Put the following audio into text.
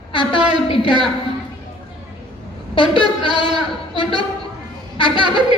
Atau tidak. Untuk apa sih?